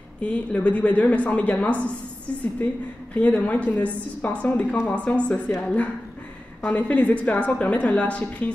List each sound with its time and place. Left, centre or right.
0.2 s a woman's voice: centre
3.2 s a woman's voice: centre
5.3 s a woman's voice: centre
6.6 s a woman's voice: left